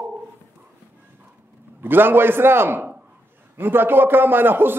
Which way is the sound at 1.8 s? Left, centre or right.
Right.